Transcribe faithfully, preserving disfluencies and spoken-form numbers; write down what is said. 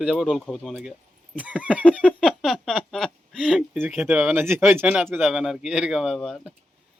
যাবো, রোল খাবো তোমাদেরকে। কিছু খেতে পাবে না যে, ওই জন্য আজকে যাবে না আর কি, এরকম ব্যাপার।